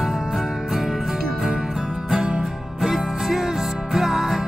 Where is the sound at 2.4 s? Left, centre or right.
Centre.